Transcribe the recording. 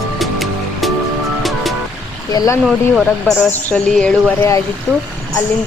ಎಲ್ಲ ನೋಡಿ ಹೊರಗೆ ಬರೋ ಅಷ್ಟರಲ್ಲಿ 7:30 ಆಗಿತ್ತು. ಅಲ್ಲಿಂದ.